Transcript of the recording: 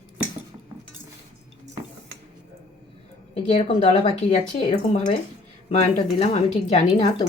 এই যে এরকম দলা পাকিয়ে যাচ্ছে, এরকমভাবে ময়ামটা দিলাম। আমি ঠিক জানি না, তো।